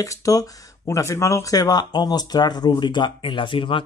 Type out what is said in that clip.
Texto, una firma longeva o mostrar rúbrica en la firma.